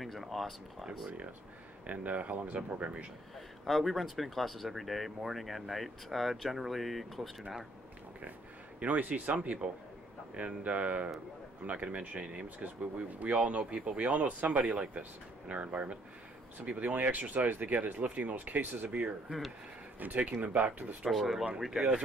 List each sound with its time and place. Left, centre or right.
0.0 s speech: centre
1.9 s speech: right
3.6 s speech: centre
8.7 s speech: right
21.1 s speech: centre